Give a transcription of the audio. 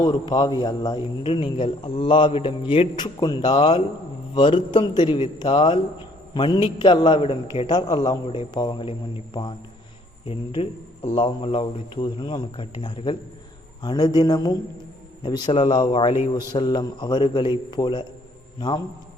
ஒரு பாவி அல்லாஹ் என்று நீங்கள் அல்லாவிடம் ஏற்றுக்கொண்டால், வருத்தம் தெரிவித்தால், மன்னிக்க அல்லாவிடம் கேட்டால் அல்லாஹ் உங்களுடைய பாவங்களை மன்னிப்பான் என்று அல்லாஹ்வும் அல்லாஹ்வுடைய தூதரும் நமக்கு காட்டினார்கள். அனுதினமும் நபி ஸல்லல்லாஹு அலைஹி வஸல்லம் அவர்களைப் போல நாம்